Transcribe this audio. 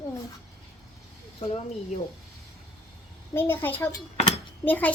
เขาเรียกว่าหมี่หยก ไม่มีใครชอบ มีใคร